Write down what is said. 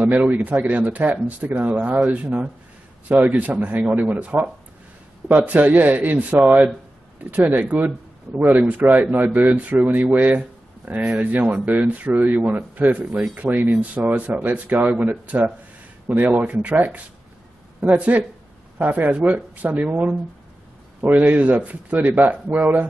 The metal, you can take it down the tap and stick it under the hose, you know. So it gives you something to hang on to when it's hot. But yeah, inside it turned out good. The welding was great, no burn through anywhere. And as you don't want burn through, you want it perfectly clean inside so it lets go when the alloy contracts. And that's it. Half hour's work, Sunday morning. All you need is a 30 buck welder.